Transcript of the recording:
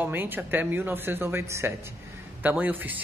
Somente até 1997. Tamanho oficial.